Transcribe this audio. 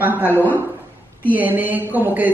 Pantalón tiene como que